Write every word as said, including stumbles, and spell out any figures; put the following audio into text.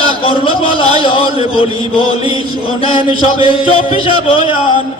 করলো পলায়ন, বলি বলি শোনেন সবে। চব্বিশে বয়ান।